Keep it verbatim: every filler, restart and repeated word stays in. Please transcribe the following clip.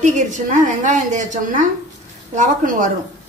ஒட்டிக்கிருச்சுன்னா வெங்காயம் தேய்ச்சோம்னா லவக்குன்னு வரும்.